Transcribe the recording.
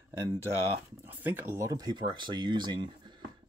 And I think a lot of people are actually using